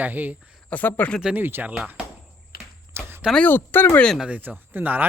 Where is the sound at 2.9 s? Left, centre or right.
Right.